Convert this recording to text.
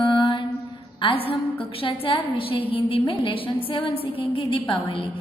आज हम कक्षा 4 विषय हिंदी में लेसन 7 सीखेंगे, दीपावली।